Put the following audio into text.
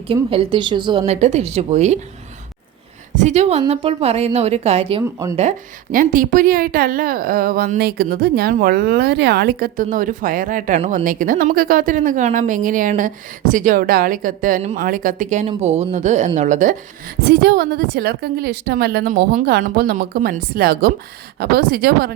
Health issues വന്നിട്ട് തിരിച്ചു പോയി. സിജോ വന്നപ്പോൾ പറയുന്ന ഒരു കാര്യം ഉണ്ട്, ഞാൻ തീപ്പൊരിയായിട്ടല്ല വന്നേക്കുന്നത്, ഞാൻ വളരെ ആളിക്കത്തുന്ന ഒരു ഫയറായിട്ടാണ് വന്നേക്കുന്നത്. നമുക്ക് കാത്തിരുന്ന് കാണാം എങ്ങനെയാണ് സിജോ അവിടെ ആളിക്കത്താനും ആളിക്കത്തിക്കാനും പോകുന്നത് എന്നുള്ളത്. സിജോ വന്നത് ചിലർക്കെങ്കിലും ഇഷ്ടമല്ലെന്ന് മുഖം കാണുമ്പോൾ നമുക്ക് മനസ്സിലാകും. അപ്പോൾ സിജോ പറഞ്ഞു.